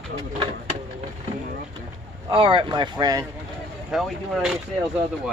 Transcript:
All right, my friend. How are we doing on your sales otherwise?